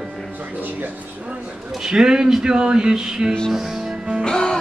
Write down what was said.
Changed all your sheets.